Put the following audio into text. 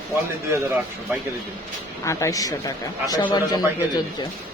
Only 2800 পাইকারি দিন। 2800 টাকা, সবার জন্য প্রযোজ্য।